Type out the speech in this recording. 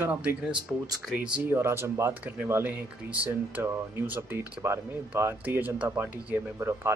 आप देख रहे हैं स्पोर्ट्स क्रेजी और आज हम बात करने वाले हैं एक recent news update के बारे में। भारतीय जनता पार्टी के मेंबर ऑफ।